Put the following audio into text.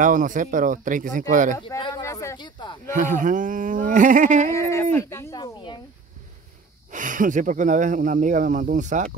No sé, pero 35 dólares. Sí, porque una vez una amiga me mandó un saco.